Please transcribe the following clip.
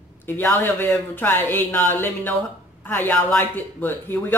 If y'all have ever tried eggnog, let me know how y'all liked it. But here we go.